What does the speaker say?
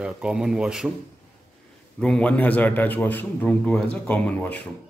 Common washroom. Room 1 has an attached washroom, room 2 has a common washroom.